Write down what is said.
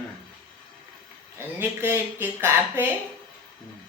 Nike ti kape.